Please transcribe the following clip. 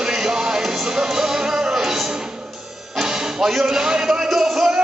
The eyes of the birds. Are you alive, Eindhoven?